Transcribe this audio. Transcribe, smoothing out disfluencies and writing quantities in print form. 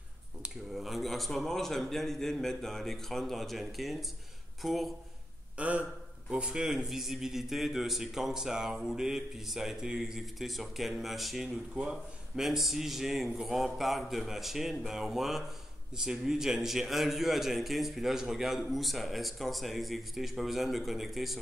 Donc, en ce moment, j'aime bien l'idée de mettre dans les crons dans Jenkins pour, un, offrir une visibilité de c'est quand que ça a roulé, puis ça a été exécuté sur quelle machine ou de quoi. Même si j'ai un grand parc de machines, ben au moins, c'est lui, j'ai un lieu à Jenkins, puis là, je regarde où ça, est-ce quand ça a exécuté. Je n'ai pas besoin de me connecter sur